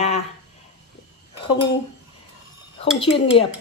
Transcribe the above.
Không chuyên nghiệp.